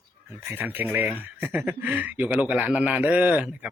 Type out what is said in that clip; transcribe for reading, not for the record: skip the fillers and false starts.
ให้ท่านแข็งแรง อยู่กับลูกกับหลานนานๆเด้อนะครับ